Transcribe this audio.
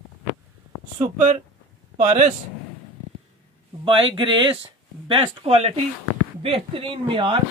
Super Paras by Grace, best quality, بہترین معیار۔